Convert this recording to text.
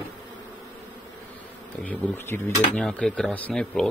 Takže budu chtít vidět nějaký krásný plod.